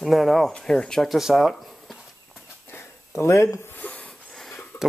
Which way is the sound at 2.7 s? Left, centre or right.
Left.